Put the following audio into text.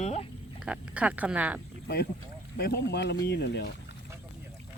คักคักขนาด ไปห่มบารมีนั่นแหล้ว